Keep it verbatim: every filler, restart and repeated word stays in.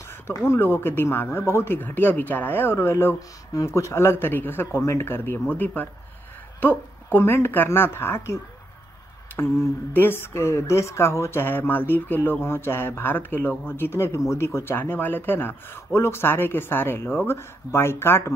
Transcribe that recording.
तो उन लोगों के दिमाग में बहुत ही घटिया विचार आया और वे लोग कुछ अलग तरीके से कमेंट कर दिए मोदी पर। तो कमेंट करना था कि देश देश का हो, चाहे मालदीव के लोग हों, चाहे भारत के लोग हों, जितने भी मोदी को चाहने वाले थे ना, वो लोग सारे के सारे लोग बाइकाट।